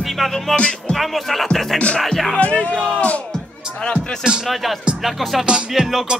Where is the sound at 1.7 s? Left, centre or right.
Left.